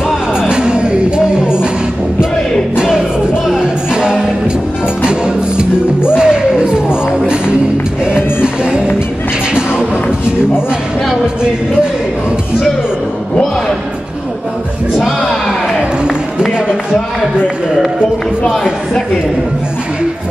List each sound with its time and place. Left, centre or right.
0.4 s music: centre
2.7 s music: centre
8.1 s music: left
16.5 s a sound: right